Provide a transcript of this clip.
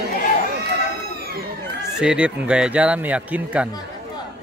Se dia pung gaya jalan meyakinkan.